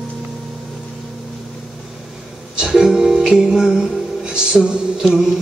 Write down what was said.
차갑기만 했었던.